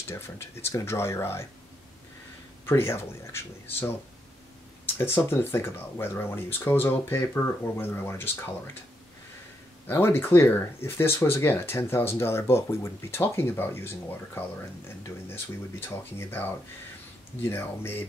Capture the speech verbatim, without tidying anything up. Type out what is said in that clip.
Different. It's going to draw your eye pretty heavily, actually. So it's something to think about, whether I want to use Kozo paper or whether I want to just color it. And I want to be clear, if this was, again, a ten thousand dollar book, we wouldn't be talking about using watercolor and, and doing this. We would be talking about, you know, maybe